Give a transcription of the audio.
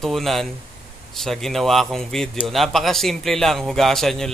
Natutunan sa ginawa kong video. Napakasimple lang, hugasan nyo.